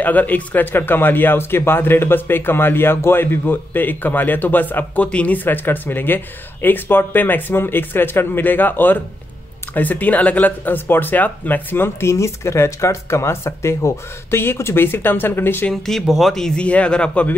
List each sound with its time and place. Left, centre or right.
0.0 s speech: left
15.7 s speech: centre
16.6 s speech: centre